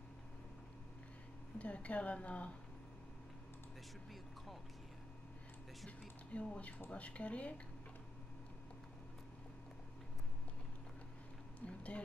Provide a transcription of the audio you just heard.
Ide kellene a There should be a cog here. There should be jó, hogy fogaskerék.